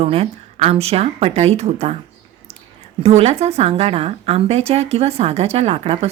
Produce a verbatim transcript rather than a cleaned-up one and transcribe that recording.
वाजवण्यात आमशा पटाईत होता. ढोलाचा सांगाडा आंब्याच्या किंवा सागाच्या लाकडापासून.